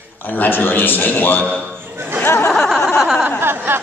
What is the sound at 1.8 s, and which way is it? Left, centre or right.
Speech, right.